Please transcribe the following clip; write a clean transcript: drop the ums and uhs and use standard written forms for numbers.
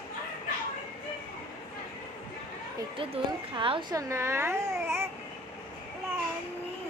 একটু দুধ খাও সোনা।